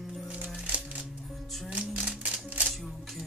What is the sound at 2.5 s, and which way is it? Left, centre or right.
Single-lens reflex camera, right.